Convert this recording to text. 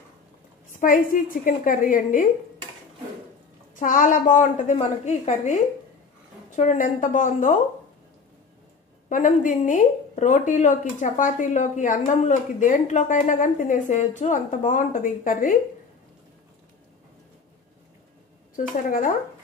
Spicy chicken curry అండి. చాలా బాగుంటుంది మనకి ఈ కర్రీ. చూడండి ఎంత బాగుందో. మనం దీన్ని రోటీలోకి, చపాతీలోకి, అన్నంలోకి, దేంట్లోకైనా కానీ తినేసేయచ్చు, అంత బాగుంటుంది ఈ కర్రీ. చూసారు కదా.